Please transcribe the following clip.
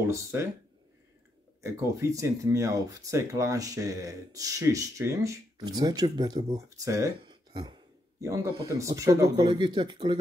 Polsce. Koeficjent miał w C klasie 3 z czymś. W C czy w B to był? W C. Tak. I on go potem sprzedał. Od kogo kolegi? Jaki kolega?